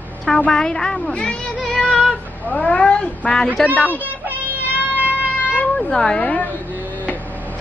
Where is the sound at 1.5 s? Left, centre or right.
Centre.